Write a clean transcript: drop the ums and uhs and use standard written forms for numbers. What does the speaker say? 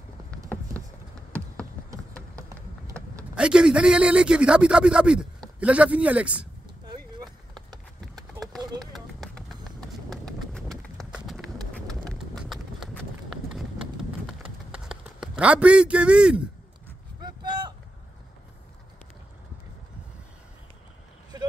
Allez Kevin, allez, allez, allez Kevin, rapide, rapide, rapide. Il a déjà fini Alex. Ah oui, mais ouais. On prend aujourd'hui, hein. Rapide Kevin. Je peux pas. Je suis dans